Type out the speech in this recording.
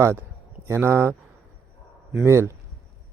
બાદ એના મેલ.